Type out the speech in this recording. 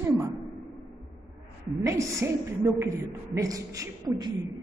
Cima. Nem sempre, meu querido, nesse tipo de